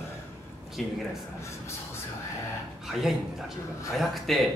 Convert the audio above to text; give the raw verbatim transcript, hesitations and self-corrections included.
気抜けないですね。そうですよね。速いんで、打球が速くて。